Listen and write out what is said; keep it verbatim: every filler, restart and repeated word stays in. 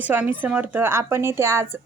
स्वामी समर्थ. आपण इथे आज.